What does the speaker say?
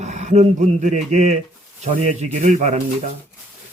많은 분들에게 전해지기를 바랍니다.